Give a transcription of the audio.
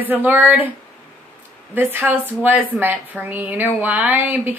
The Lord, this house was meant for me. You know why?